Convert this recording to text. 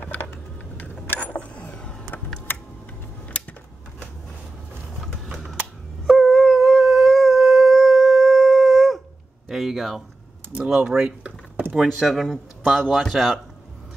There you go. A little over 8.75 watts out.